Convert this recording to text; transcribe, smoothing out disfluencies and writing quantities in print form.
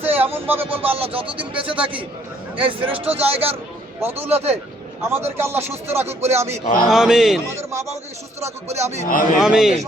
এমন ভাবে বলবো, আল্লাহ যতদিন বেঁচে থাকি এই শ্রেষ্ঠ জায়গার বদৌলতে আমাদেরকে আল্লাহ সুস্থ রাখুক বলে আমিন। আমিন। আমাদের মা বাবাকে সুস্থ রাখুক বলে আমিন। আমিন।